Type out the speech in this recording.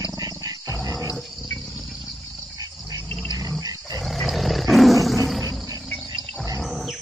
(no speech)